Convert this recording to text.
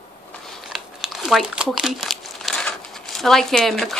White cookie. They're like